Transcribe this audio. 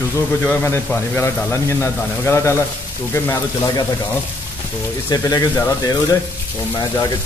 चूज़ों को जो है मैंने पानी वगैरह डाला नहीं है, ना दाने वगैरह डाला, क्योंकि मैं तो चला गया था गाँव। तो इससे पहले कि ज़्यादा देर हो जाए तो मैं जाके।